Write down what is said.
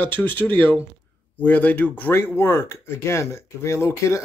Tattoo Studio, where they do great work. Again, conveniently located